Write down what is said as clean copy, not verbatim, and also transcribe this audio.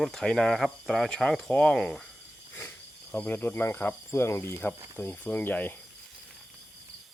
รถไถนาครับ ตราช้างทอง เขาไปรถนั่งครับ เฟื่องดีครับ ตัวนี้เฟื่องใหญ่